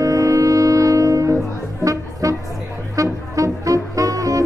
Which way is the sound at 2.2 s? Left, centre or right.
Right.